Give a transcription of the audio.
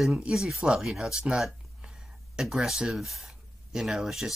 An easy flow, you know, it's not aggressive, you know, it's just